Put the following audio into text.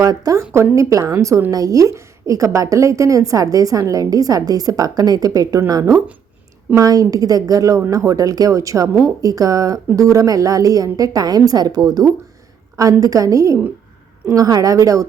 తర్వాత కొన్ని ప్లాన్స్ ఉన్నాయి. ఇక బట్టలు అయితే నేను సర్దేశానులేండి, సర్దేసి పక్కనైతే పెట్టున్నాను. మా ఇంటికి దగ్గరలో ఉన్న హోటల్కే వచ్చాము. ఇక దూరం వెళ్ళాలి అంటే టైం సరిపోదు, అందుకని హడావిడి.